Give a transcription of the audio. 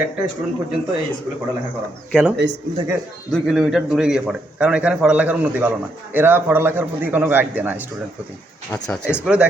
একটা স্টুডেন্ট পর্যন্ত এই স্কুলে পড়ালেখা করে না। কেন? এই স্কুল থেকে 2 কিলোমিটার দূরে গিয়ে পড়ে, কারণ এখানে পড়ালেখার উন্নতি ভালো না। এরা পড়ালেখার প্রতি কোনো গাইড দেয় না স্টুডেন্ট প্রতি। আচ্ছা আচ্ছা। স্কুলে।